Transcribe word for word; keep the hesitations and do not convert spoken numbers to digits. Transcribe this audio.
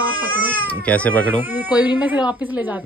कैसे पकड़ूं? कोई भी नहीं, मैं सिर्फ वापस ले जाती।